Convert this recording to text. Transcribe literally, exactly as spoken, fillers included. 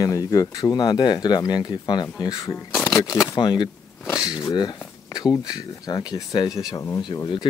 的一个收纳袋，这两边可以放两瓶水，这可以放一个纸，抽纸，咱可以塞一些小东西。我觉得这。